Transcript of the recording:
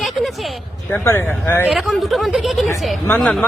কে কিনেছে? এরকম দুটো মন্দির কে কিনেছে? মান্নান।